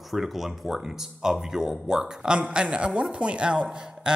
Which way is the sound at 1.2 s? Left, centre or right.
Centre.